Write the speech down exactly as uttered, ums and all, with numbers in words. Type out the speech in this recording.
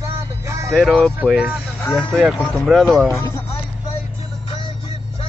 Pero pues ya estoy acostumbrado a,